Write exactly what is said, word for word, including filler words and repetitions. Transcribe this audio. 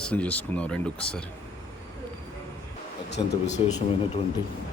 చేసుకుందాం రెండు ఒకసారి. అత్యంత విశేషమైనటువంటి.